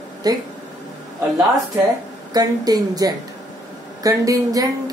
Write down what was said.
ठीक। और लास्ट है कंटिंजेंट। कंटिंजेंट।